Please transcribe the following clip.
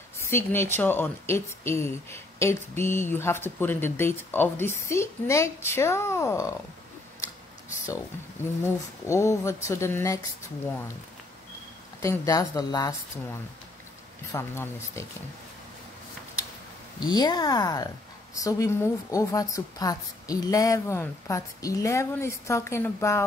Signature on 8A. 8B, you have to put in the date of the signature. So we move over to the next one. I think that's the last one, if I'm not mistaken. Yeah, so we move over to part 11. Part 11 is talking about